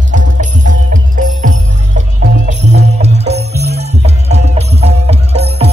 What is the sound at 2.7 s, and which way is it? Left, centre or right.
Music, right.